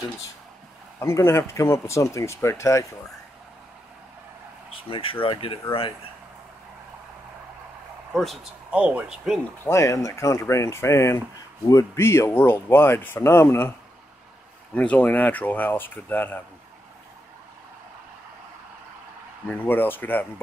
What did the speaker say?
I'm going to have to come up with something spectacular. Just make sure I get it right. Of course, it's always been the plan that Contraband Fan would be a worldwide phenomena. I mean, it's only natural. How else could that happen? I mean, what else could happen?